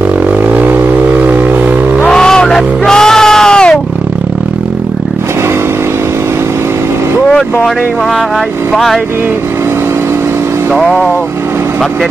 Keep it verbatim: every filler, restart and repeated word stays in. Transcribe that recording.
Oh, let's go! Good morning mga ka-Spidey! So, magte